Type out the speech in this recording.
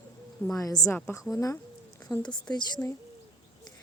Має запах вона фантастичний.